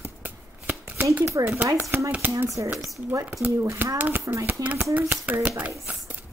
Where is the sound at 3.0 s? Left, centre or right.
Right.